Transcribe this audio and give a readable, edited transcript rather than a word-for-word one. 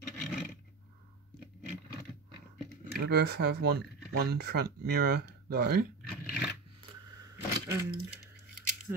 They both have one front mirror though. And